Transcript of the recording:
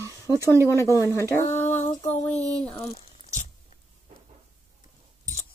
Which one do you want to go in, Hunter? I'll go in.